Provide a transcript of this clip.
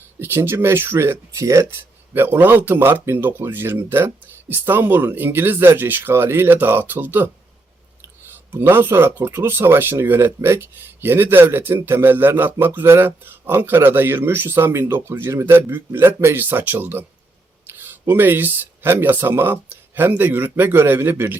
İkinci Meşrutiyet ve 16 Mart 1920'de İstanbul'un İngilizlerce işgaliyle dağıtıldı. Bundan sonra Kurtuluş Savaşı'nı yönetmek, yeni devletin temellerini atmak üzere Ankara'da 23 Nisan 1920'de Büyük Millet Meclisi açıldı. Bu meclis hem yasama hem de yürütme görevini birlikte